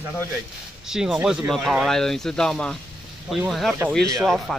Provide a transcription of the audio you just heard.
信宏为什么跑来了？你知道吗？因为他抖音刷烦。